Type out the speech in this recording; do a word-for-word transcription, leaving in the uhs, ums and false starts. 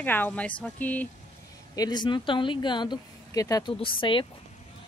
Legal, mas só que eles não estão ligando, porque tá tudo seco.